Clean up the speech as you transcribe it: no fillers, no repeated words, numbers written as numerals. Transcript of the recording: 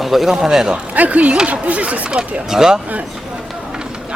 이거 한 판 해, 너. 아니, 이건 다 부실 수 있을 것 같아요. 네가? 네.